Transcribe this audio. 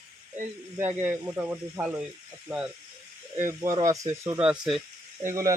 এই ব্যাগে মোটামুটি ভালোই আপনার বড় আছে, ছোট আছে, এগুলো।